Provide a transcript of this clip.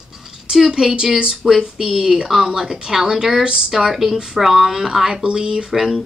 Two pages with the like a calendar starting from, I believe, from